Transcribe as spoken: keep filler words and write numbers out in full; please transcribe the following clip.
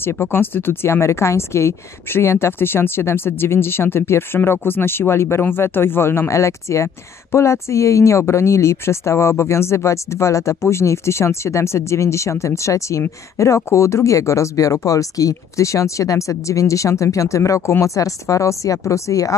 Po konstytucji amerykańskiej. Przyjęta w tysiąc siedemset dziewięćdziesiątym pierwszym roku znosiła liberum veto i wolną elekcję. Polacy jej nie obronili, przestała obowiązywać dwa lata później w tysiąc siedemset dziewięćdziesiątym trzecim roku drugiego rozbioru Polski. W tysiąc siedemset dziewięćdziesiątym piątym roku mocarstwa Rosja, Prusy i